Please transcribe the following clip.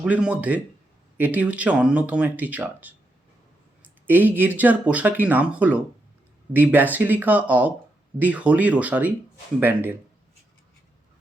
গুলির মধ্যে এটি হচ্ছে অন্যতম একটি চার্চ। এই গির্জার পোশাকি নাম হলো the Basilica of the Holy Rosary Bandel.